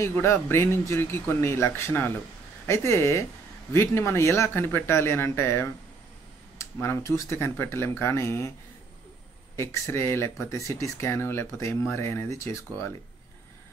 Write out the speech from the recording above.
కూడా బ్రెయిన్ ఇంజురీకి కొన్ని లక్షణాలు. అయితే వీటిని మనం ఎలా కనిపెట్టాలి అని అంటే మనం చూస్తే కనిపెట్టలేం, కానీ ఎక్స్రే లేకపోతే సిటీ స్కాన్ లేకపోతే ఎంఆర్ఐ అనేది చేసుకోవాలి.